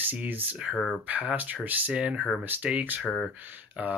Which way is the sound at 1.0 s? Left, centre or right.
Right.